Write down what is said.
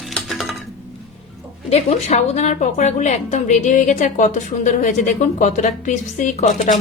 দেখুন সাবুদানার পকোড়াগুলো একদম রেডি হয়ে গেছে আর কত সুন্দর হয়েছে। দেখুন কতটা ক্রিস্পি, কতটা